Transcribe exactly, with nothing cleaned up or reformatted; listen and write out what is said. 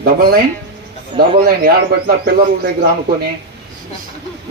Double nine double nine ఏడబట్టిన పిల్లల దగ్గర అనుకొని.